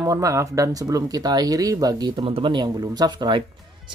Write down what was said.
Mohon maaf, dan sebelum kita akhiri, bagi teman-teman yang belum subscribe,